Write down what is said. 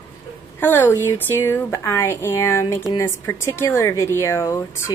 Hello YouTube, I am making this particular video to